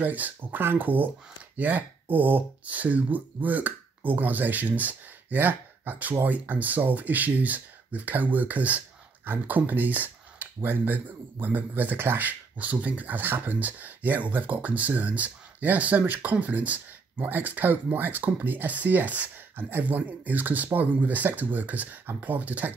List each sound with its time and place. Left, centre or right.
0.0 s speech: right